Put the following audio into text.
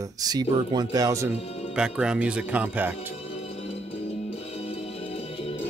Seeburg 1000 Background Music Compact.